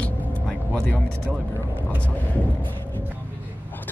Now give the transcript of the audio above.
Like, what do you want me to tell you, bro? I'll tell you.